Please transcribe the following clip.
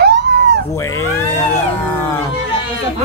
Huela.